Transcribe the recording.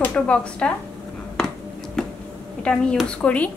ছোট বক্সটা, এটা আমি ইউজ করি।